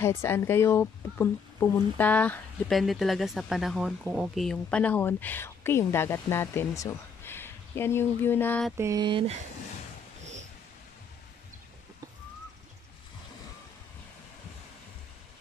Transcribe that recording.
Kahit saan kayo pumunta, depende talaga sa panahon. Kung okay yung panahon, okay yung dagat natin. So, yan yung view natin.